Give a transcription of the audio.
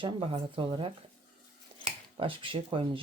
Baharat olarak. Başka bir şey koymayacağım.